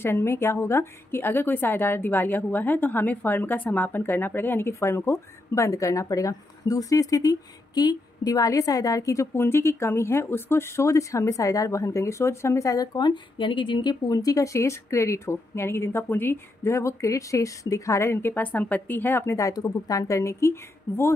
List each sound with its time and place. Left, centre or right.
0.0 s a woman's voice: left
19.3 s a woman's voice: left